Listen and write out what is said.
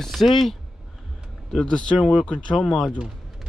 See, there's the steering wheel control module.